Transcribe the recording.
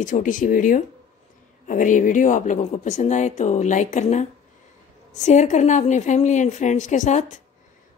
छोटी सी वीडियो। अगर ये वीडियो आप लोगों को पसंद आए तो लाइक करना, शेयर करना अपने family and friends के साथ।